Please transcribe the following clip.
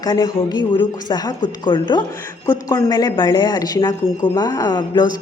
ಪಕ್ಕನೇ ಹೋಗಿ ಇವರು ಸಹ ಕುತ್ಕೊಂಡ್ರು. ಕುತ್ಕೊಂಡ್ಮೇಲೆ ಬಳೆ, ಅರಿಶಿನ, ಕುಂಕುಮ, ಬ್ಲೌಸ್.